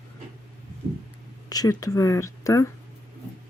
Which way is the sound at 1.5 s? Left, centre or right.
Centre.